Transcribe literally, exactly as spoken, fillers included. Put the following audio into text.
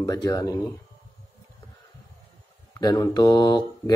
Bajelan ini. Dan untuk